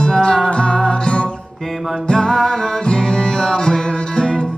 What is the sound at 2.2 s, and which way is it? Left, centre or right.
Music, centre.